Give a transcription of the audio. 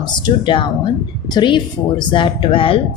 Comes to down. 3 fours are 12.